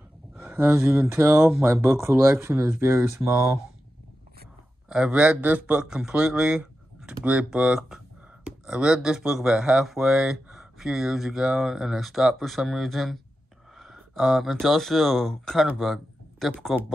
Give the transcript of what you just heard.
As you can tell, my book collection is very small. I've read this book completely. It's a great book. I read this book about halfway a few years ago, and I stopped for some reason. It's also kind of a difficult book.